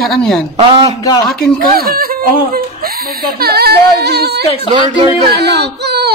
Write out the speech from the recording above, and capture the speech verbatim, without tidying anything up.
Ano yan? Ah, Akin ka. Oh, my God. Lord Jesus Christ. Akin na Lord, Lord, Lord. yung ano.